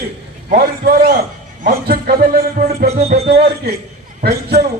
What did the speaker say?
వారి ద్వారా మంచం కదలలేనటువంటి పెద్దవారికి పెన్షన్.